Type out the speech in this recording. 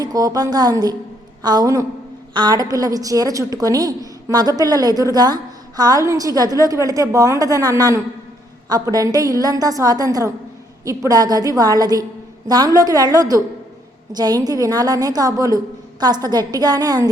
కోపంగా అంది. అవును, ఆడపిల్లవి చీర చుట్టుకొని మగపిల్లలు ఎదురుగా హాల్ నుంచి గదిలోకి వెళితే బాగుండదని అన్నాను. అప్పుడంటే ఇల్లంతా స్వాతంత్రం. ఇప్పుడు ఆ గది వాళ్ళది, దానిలోకి వెళ్ళొద్దు. జయంతి వినాలనే కాబోలు కాస్త గట్టిగానే అంది.